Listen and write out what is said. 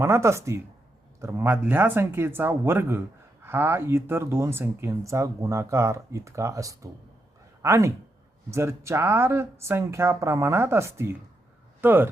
प्रमाणात असतील तर मधल्या संख्येचा वर्ग हा इतर दोन संख्येचा गुणाकार इतका असतो आणि जर चार संख्या प्रमाणात असतील तर.